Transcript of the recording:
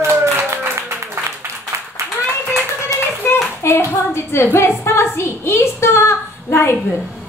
はい、ということでですね、本日ブレス魂インストアライブ。